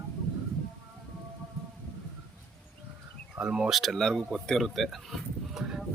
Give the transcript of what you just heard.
Almost ಎಲ್ಲರಿಗೂ ಗೊತ್ತಿರುತ್ತೆ.